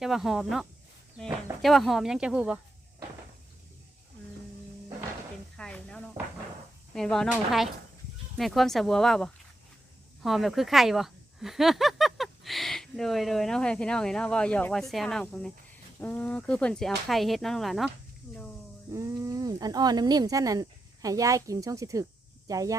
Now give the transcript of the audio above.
จะว่าหอมเนาะ แม่น จะว่าหอมยังจะฮู้บ่ น่าจะเป็นไข่แล้วเนาะ แม่นบ่น้องไทยแม่นความสะบัวว่าบ่หอมแบบคือไข่บ่ โดยเนาะพี่น้องเนาะเว้าหยอกว่าแซวน้องพ่อแม่เออคือเพิ่นสิเอาไข่เฮ็ดเนาะน้องหลานเนาะ โดย อ่อนๆนิ่มๆซั่นนั่นให้ยายกินช่วงสิถึกใจย